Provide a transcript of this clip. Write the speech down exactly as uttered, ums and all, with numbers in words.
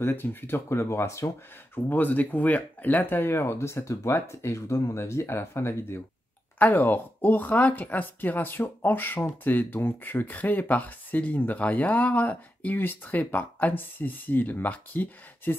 Peut-être une future collaboration. Je vous propose de découvrir l'intérieur de cette boîte et je vous donne mon avis à la fin de la vidéo. Alors, Oracle Inspiration Enchantée, donc créé par Céline Draillard, illustré par Anne-Cécile Marquis. C'est